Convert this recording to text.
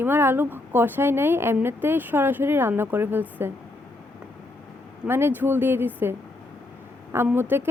আর আলু কষাই নাই, এমনিতেই সরাসরি রান্না করে ফেলছে, মানে ঝোল দিয়ে দিছে। আম্মু থেকে।